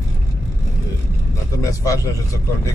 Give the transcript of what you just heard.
Natomiast ważne, że cokolwiek.